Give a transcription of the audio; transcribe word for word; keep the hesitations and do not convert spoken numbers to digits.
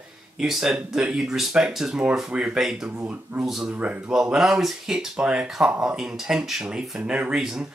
You said that you'd respect us more if we obeyed the rule, rules of the road. Well, when I was hit by a car intentionally for no reason,